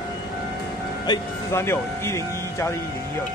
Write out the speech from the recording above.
哎，4361011加1012。